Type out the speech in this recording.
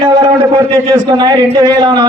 Round పూర్తి చేసుకున్నాయి. 2000.